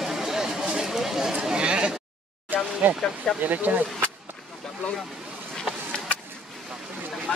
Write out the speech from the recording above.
ចាំចាប់ និយាយចាយ។